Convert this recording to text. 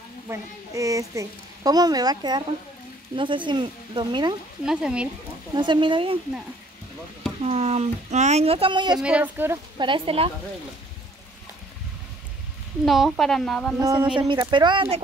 Bueno, ¿cómo me va a quedar? No sé si lo miran. No se mira. ¿No se mira bien? No. Ay, no está muy oscuro. Se mira oscuro. ¿Para este lado? No, para nada, no se mira. No, no se mira. Pero hagan de